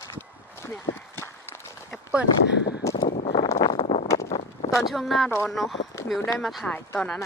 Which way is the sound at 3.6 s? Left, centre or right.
Left.